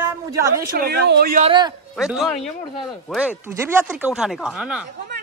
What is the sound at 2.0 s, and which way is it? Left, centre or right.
Speech, centre.